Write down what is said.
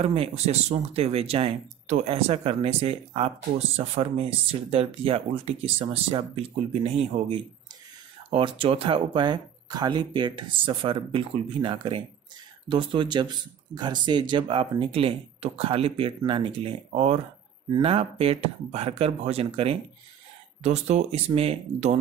में उसे सूंघते हुए जाएं तो ऐसा करने से आपको सफ़र में सिरदर्द या उल्टी की समस्या बिल्कुल भी नहीं होगी। और चौथा उपाय, खाली पेट सफ़र बिल्कुल भी ना करें। दोस्तों, जब घर से जब आप निकलें तो खाली पेट ना निकलें और ना पेट भरकर भोजन करें। दोस्तों, इसमें दोनों।